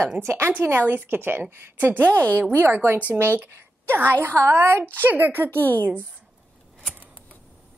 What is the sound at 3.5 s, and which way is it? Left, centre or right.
A woman's voice, right.